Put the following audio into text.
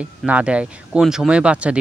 না দেয়, কোন সময়ে বাচ্চা।